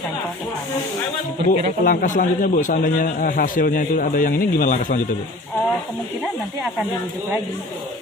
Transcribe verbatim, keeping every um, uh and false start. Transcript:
Sampel ke sana. Bu, langkah selanjutnya Bu, seandainya hasilnya itu ada yang ini, gimana langkah selanjutnya Bu? Uh, kemungkinan nanti akan dirujuk lagi.